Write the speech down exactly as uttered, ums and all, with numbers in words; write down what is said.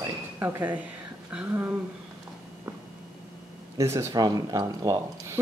Okay. Um, This is from, um, well,